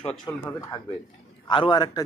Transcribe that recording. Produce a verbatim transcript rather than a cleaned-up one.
সচ্ছলভাবে থাকবে। আরও আর একটা।